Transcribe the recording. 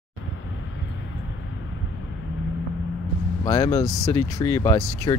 Myanmar's City Tree by Security.